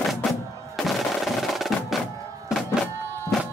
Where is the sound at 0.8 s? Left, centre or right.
Centre.